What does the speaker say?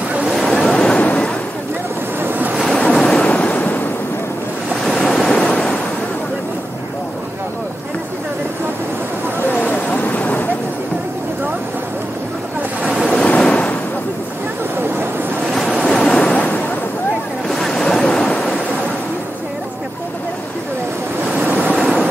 Ένα σίδερο δεν έχει. Τέτοιο σίδερο είχε και εδώ, το πρώτο καλαθάκι. Αυτό και το.